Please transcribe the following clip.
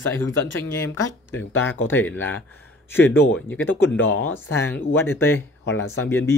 Sẽ hướng dẫn cho anh em cách để chúng ta có thể là chuyển đổi những cái token đó sang USDT hoặc là sang BNB.